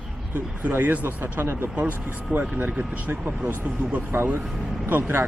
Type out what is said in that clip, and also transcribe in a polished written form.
Która jest dostarczana do polskich spółek energetycznych po prostu w długotrwałych kontraktach.